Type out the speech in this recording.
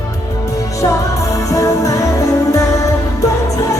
ชอบเธอมาตั้งนานรักเธอ